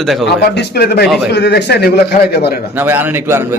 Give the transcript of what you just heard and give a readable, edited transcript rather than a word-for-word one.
দেখাবো। আবার ডিসপ্লেতে ভাই, ডিসপ্লেতে দেখছেন এগুলো খাড়াইতে পারে না। না ভাই, আনেন একটু, আনেন ভাই।